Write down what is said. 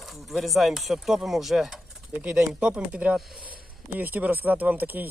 Вирізаємо все, топимо вже який день топимо підряд. І хотів би розказати вам такий.